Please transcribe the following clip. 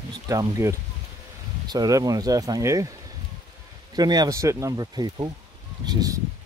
It's damn good. So everyone was there, thank you. You can only have a certain number of people, which is